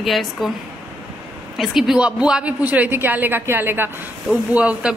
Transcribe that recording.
गया इसको। इसकी बुआ भी पूछ रही थी क्या लेगा क्या लेगा, तो बुआ तब।